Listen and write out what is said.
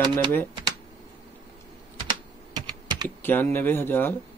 91,000।